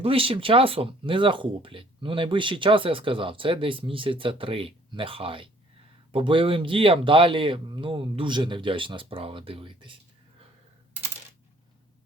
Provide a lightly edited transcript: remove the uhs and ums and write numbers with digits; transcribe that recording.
Найближчим часом не захоплять. Ну, найближчий час, я сказав, це десь місяця 3, нехай. По бойовим діям далі, ну, дуже невдячна справа дивитись.